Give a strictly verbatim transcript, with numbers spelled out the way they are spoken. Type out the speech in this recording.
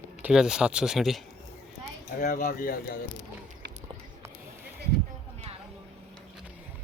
ঠিক আছে, সাতশো সিঁড়ি।